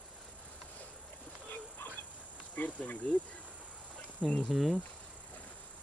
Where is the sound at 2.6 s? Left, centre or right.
Left.